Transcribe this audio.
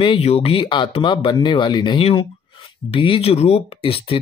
मैं योगी आत्मा बनने वाली नहीं हूं। बीज रूप स्थिति।